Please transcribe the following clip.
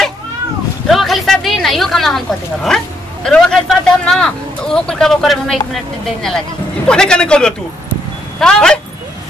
रोवा खाली साथ दी ना, इहो काम हम कहते हम। रोवा खाली साथ दे हम ना तो उहो कुल काम करे हम 1 मिनट देर ना लागी। ई पहले काने कहलु तू? तो। हैं?